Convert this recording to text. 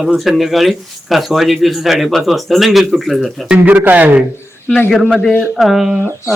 घालून संध्याकाळी कासवाच्या दिवशी 5:30 वाजता लंगीर तुटलं जातं. लिंगीर काय आहे? लंगीरमध्ये.